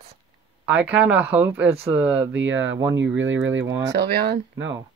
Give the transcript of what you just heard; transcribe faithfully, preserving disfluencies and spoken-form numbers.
I kind of hope it's uh, the uh, one you really, really want. Sylveon? No.